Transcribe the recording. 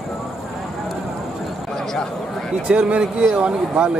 ఈ చైర్మన్కి వానికి బాగా.